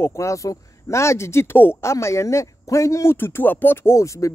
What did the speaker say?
Wɔ kwan so na agyegye toll ama yɛn nɛ kwan mu tutu a potholes.